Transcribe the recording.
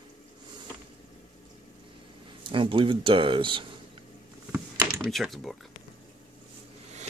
I don't believe it does. Let me check the book.